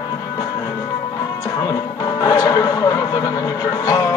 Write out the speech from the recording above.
And it's comedy. What's your favorite part about living in New Jersey?